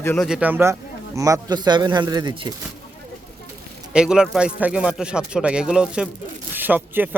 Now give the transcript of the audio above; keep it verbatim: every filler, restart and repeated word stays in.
জন্য, যেটা আমরা মাত্র সেভেন হান্ড্রেডে দিচ্ছি। এগুলোর প্রাইস থাকবে মাত্র সাতশো টাকা। এগুলো হচ্ছে সবচেয়ে।